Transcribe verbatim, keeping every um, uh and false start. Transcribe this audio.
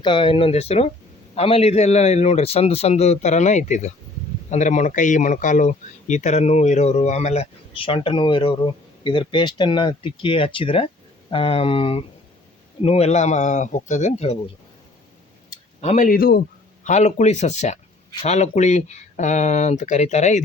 ಅಂತ ಇನ್ನೊಂದು ಹೆಸರು. ಆಮೇಲೆ ಇದೆಲ್ಲ ಇಲ್ಲಿ ನೋಡ್ರಿ, ಸಂದು ಸಂದು ಥರನೇ ಐತಿ ಇದು. ಅಂದರೆ ಮೊಣಕೈ, ಮೊಣಕಾಲು ಈ ಥರ ನೋವು ಇರೋರು, ಆಮೇಲೆ ಸೊಂಟ ನೋವು ಇರೋರು ಇದ್ರ ಪೇಸ್ಟನ್ನು ತಿಕ್ಕಿ ಹಚ್ಚಿದ್ರೆ ನೋವೆಲ್ಲ ಮ ಹೋಗ್ತದೆ ಅಂತ ಹೇಳ್ಬೋದು. ಆಮೇಲೆ ಇದು ಹಾಲುಕುಳಿ ಸಸ್ಯ, ಹಾಲುಕುಳಿ ಅಂತ ಕರೀತಾರೆ. ಇದು.